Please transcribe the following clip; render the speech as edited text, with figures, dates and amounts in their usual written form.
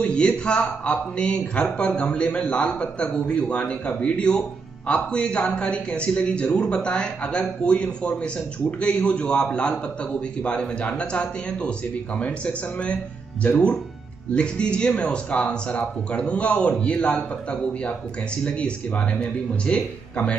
तो ये था अपने घर पर गमले में लाल पत्ता गोभी उगाने का वीडियो। आपको ये जानकारी कैसी लगी जरूर बताएं। अगर कोई इन्फॉर्मेशन छूट गई हो जो आप लाल पत्ता गोभी के बारे में जानना चाहते हैं तो उसे भी कमेंट सेक्शन में जरूर लिख दीजिए, मैं उसका आंसर आपको कर दूंगा। और ये लाल पत्ता गोभी आपको कैसी लगी इसके बारे में भी मुझे कमेंट।